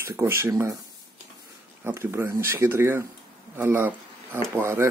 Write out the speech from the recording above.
Σήμα από την προενισχύτρια, αλλά από.